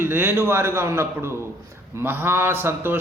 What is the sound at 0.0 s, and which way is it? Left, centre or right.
A man's voice, right.